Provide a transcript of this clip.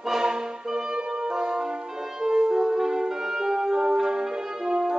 (no speech)